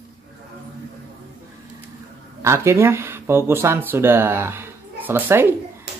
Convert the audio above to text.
Akhirnya pengukusan sudah selesai.